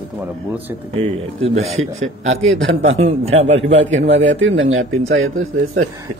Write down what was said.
Itu malah bullshit itu. Iya, itu berarti Aki tanpa dibagian Mariati udah ngeliatin saya terus.